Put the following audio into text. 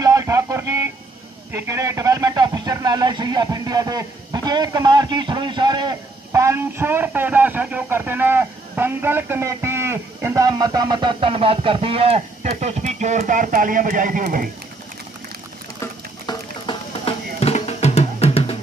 लाल ठाकुर जी, ते जेह्ड़े development officer न LIC of India दे, विजय कुमार जी सरूईंसर 500 रपेऽ दा सैह्योग करदे न। दंगल कमेटी इंदा मता मता धन्नवाद करदी ऐ ते तुस बी जोरदार तालियां बजाई देओ भाई।